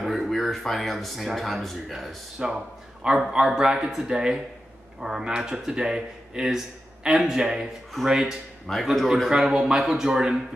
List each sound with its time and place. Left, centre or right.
0.0 s speech: centre
3.0 s speech: centre
8.9 s speech: centre
9.3 s speech: centre